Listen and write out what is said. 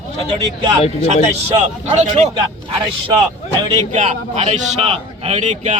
17 টাকা, 2700, 17 টাকা, 250, টাকা, 250 টাকা।